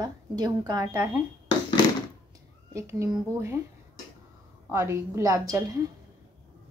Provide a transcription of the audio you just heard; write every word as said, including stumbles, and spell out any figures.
गेहूं का आटा है, एक नींबू है और एक गुलाब जल है।